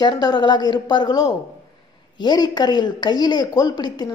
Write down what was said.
சேர்ந்தவர்களாக இருப்பார்களோ? ஏரிக்கரையில் கையிலே கோல் பிடித்து.